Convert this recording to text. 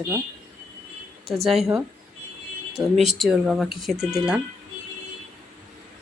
তো যাই হোক, তো মিষ্টি ওর বাবাকে খেতে দিলাম।